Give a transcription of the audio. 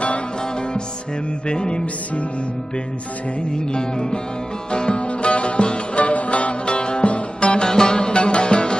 Sen benimsin, ben seninim.